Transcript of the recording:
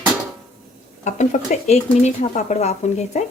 आपण फक्त 1 मिनिट हा पापड वाफवून घ्यायचा आहे.